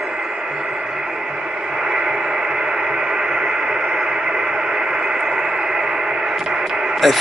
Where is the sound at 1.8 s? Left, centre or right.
Centre.